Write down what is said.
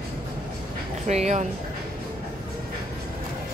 Crayon.